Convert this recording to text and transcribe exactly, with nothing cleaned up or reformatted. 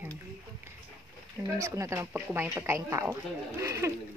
Yan. Namimiss ko na talagang pag kumain pagkain tao.